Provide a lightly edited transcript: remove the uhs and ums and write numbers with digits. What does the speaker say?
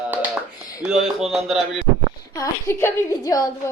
Videoyu sonlandırabilir. Harika bir video oldu bu.